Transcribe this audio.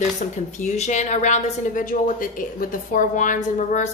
There's some confusion around this individual with the Four of Wands in reverse.